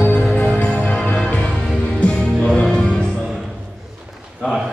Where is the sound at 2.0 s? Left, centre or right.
Centre.